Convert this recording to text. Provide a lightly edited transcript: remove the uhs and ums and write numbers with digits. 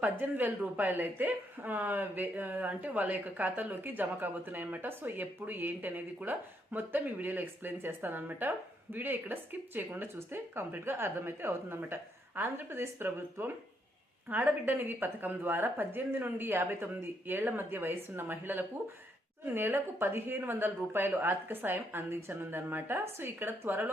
18,000 రూపాయలు అయితే అంటే వాళ్ళ యొక్క ఖాతాల్లోకి జమ కాబోతున్నాయి అనమాట. సో ఎప్పుడు ఏంటి అనేది కూడా మొత్తం ఈ వీడియోలో ఎక్స్ప్లెయిన్ చేస్తానన్నమాట. వీడియో ఇక్కడ స్కిప్ చేయకుండా చూస్తే కంప్లీట్గా అర్థమైతే అవుతుందన్నమాట. ఆంధ్రప్రదేశ్ ప్రభుత్వం ఆడబిడ్డ నిధి పథకం ద్వారా 18 నుండి 59 ఏళ్ల మధ్య వయసున్న మహిళలకు నెలకు 1500 రూపాయలు ఆర్థిక సాయం అందించనుందన్నమాట. సో ఇక్కడ త్వరలో.